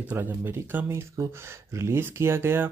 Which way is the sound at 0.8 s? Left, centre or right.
Right.